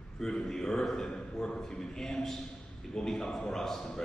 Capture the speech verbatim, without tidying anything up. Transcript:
Fruit of the earth and work of human hands, it will become for us the bread.